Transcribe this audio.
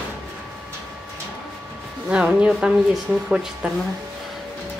А, у нее там есть, не хочет она.